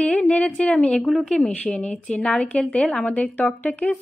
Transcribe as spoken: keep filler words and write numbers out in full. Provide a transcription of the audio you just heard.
দিয়ে নেড়েচেড়ে আমি এগুলোকে মিশিয়ে নিচ্ছি। নারকেল তেল আমাদের ত্বকটাকে